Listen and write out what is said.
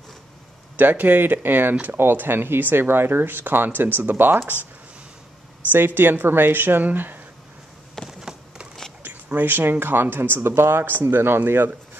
Decade and all 10 Heisei Riders, contents of the box, safety information, contents of the box, and then on the other.